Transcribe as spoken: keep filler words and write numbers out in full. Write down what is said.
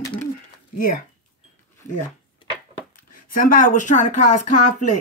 Yeah. Yeah. Somebody was trying to cause conflict.